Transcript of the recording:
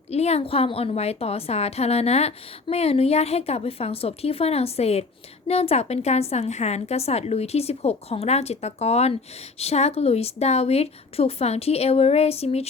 เลี่ยงความอ่อนไหวต่อสาธารณะ ไม่อนุญาตให้กลับไปฝังศพที่ฝรั่งเศส เนื่องจากเป็นการสังหารกษัตริย์หลุยส์ที่ 16 ของร่างจิตรกร ชาร์ล หลุยส์ ดาวิด ถูกฝังที่เอเวอเร ซิมิ